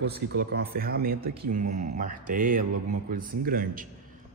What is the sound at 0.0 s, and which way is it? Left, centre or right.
Speech, right.